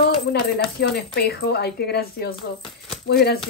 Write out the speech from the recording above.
Una relación espejo. Ay, qué gracioso. Muy gracioso.